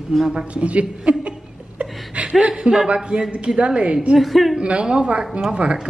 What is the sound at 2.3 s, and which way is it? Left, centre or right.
A woman's voice, right.